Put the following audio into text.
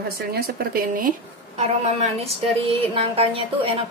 Hasilnya seperti ini. Aroma manis dari nangkanya tuh enak.